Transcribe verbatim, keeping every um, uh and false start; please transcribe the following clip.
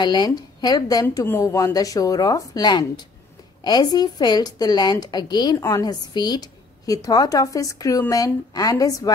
Island helped them to move on the shore of land. As he felt the land again on his feet, he thought of his crewmen and his wife.